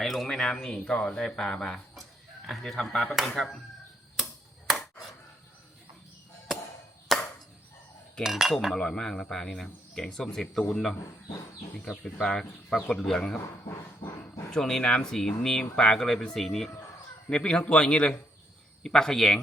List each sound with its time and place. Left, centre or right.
0.0 s speech: centre
4.2 s finger snapping: centre
7.1 s chop: centre
8.2 s speech: centre
8.7 s speech: centre
12.2 s speech: centre
13.7 s a sound: left
14.5 s speech: centre